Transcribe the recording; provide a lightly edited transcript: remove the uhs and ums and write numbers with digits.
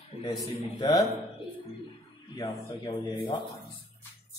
Decimetre, ये आपका क्या हो जाएगा आंसर।